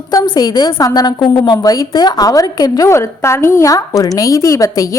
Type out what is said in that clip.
சுத்தம் செய்து சந்தன குங்குமம் வைத்து அவருக்கென்று ஒரு தனியா ஒரு நெய் தீபத்தை